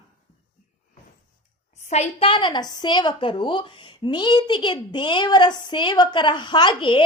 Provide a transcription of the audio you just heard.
ಸೈತಾನನ ಸೇವಕರು ನೀತಿಗೆ ದೇವರ ಸೇವಕರ ಹಾಗೆ.